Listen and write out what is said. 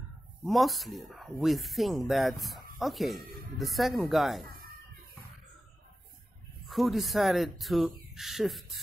Mostly we think that, okay, the second guy who decided to shift